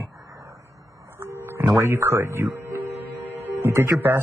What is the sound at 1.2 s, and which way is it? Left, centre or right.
Music, right.